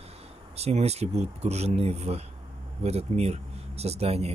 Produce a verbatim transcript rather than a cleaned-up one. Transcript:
Все мысли будут погружены в, в этот мир создания.